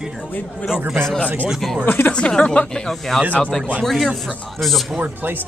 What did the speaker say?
We don't Ogre Battle 64. We don't care about Okay, I'll take one. We're here for us. There's a board placed.